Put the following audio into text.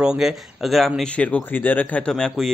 Wrong है। अगर आपने इस शेयर को खरीदा रखा है तो मैं आपको ये